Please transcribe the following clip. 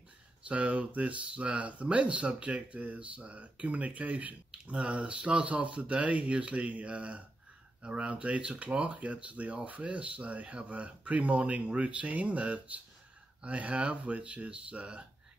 So this the main subject is communication. Start off the day usually around 8 o'clock, get to the office. I have a pre-morning routine that I have, which is